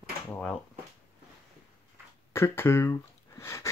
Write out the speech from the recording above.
Oh well. Cuckoo.